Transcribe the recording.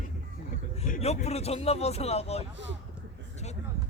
옆으로 존나 벗어나고.